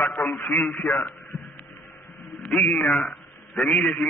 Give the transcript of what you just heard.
La conciencia digna de miles y